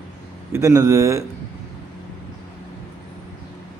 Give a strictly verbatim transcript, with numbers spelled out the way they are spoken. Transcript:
இது என்னது?